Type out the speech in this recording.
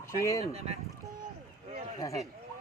ชิ้น ได้ไหม ชิ้น.